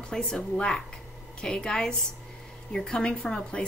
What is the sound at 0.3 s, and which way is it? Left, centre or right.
A woman's voice, centre.